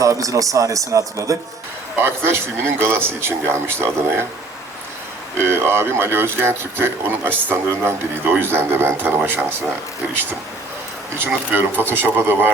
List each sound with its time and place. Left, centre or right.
0.0 s speech: right
2.0 s speech: right
5.4 s speech: right
11.1 s speech: right